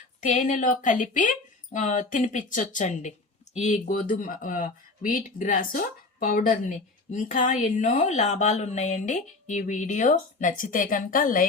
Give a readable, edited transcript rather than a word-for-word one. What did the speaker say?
తేనెలో కలిపి తినిపించవచ్చండి ఈ గోధుమ వీట్ గ్రాసు పౌడర్ని. ఇంకా ఎన్నో లాభాలు ఉన్నాయండి. ఈ వీడియో నచ్చితే కనుక లైక్.